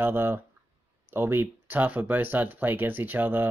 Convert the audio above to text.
other. It'll be tough for both sides to play against each other.